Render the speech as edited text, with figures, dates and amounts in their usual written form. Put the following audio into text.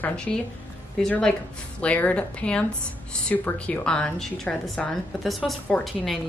Scrunchie. These are like flared pants, super cute on. She tried this on, but this was $14.99.